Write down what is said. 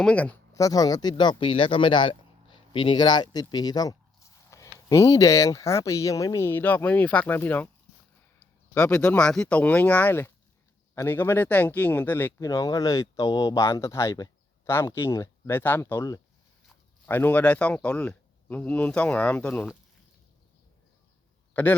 เหมือนกันสะท้อนก็ติดดอกปีแล้วก็ไม่ได้แล้ว ปีนี้ก็ได้ติดปีที่สอง นี่แดง5 ปียังไม่มีดอกไม่มีฟักนะพี่น้อง ก็เป็นต้นไม้ที่ตรงง่ายๆเลย อันนี้ก็ไม่ได้แต่งกิ่งมันแต่เล็กพี่น้องก็เลยโตบานตะไทยไปสามกิ่งเลย ได้สามต้นเลย ไอ้นู่นก็ได้สองต้นเลยนู่นสองงามต้นนู้น ก็เดี๋ยว